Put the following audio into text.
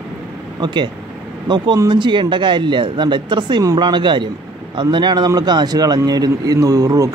Okay, നമുക്കൊന്നും ചെയ്യേണ്ട കാര്യമില്ല. ഇതുണ്ട്, ഇത്ര സിമ്പിളാണ് കാര്യം. അന്നന്നെയാണ് നമ്മൾ കാശ് കളഞ്ഞൊരു ഈ 100 രൂപ.